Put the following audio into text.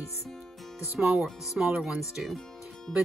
The smaller ones do. But